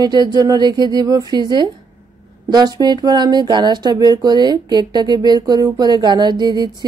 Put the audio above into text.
মিনিটের জন্য রেখে দিব ফ্রিজে। 10 মিনিট পর আমি গানাশটা বের করে কেকটাকে বের করে উপরে গানাশ দিয়ে দিচ্ছি।